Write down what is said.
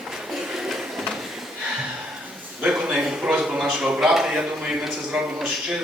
Виконаємо просьбу нашого брата. Я думаю, ми це зробимо щиро.